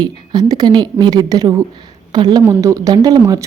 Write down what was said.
అందుకని మీరిద్దరూ కళ్ళ ముందు దండలు మార్చు.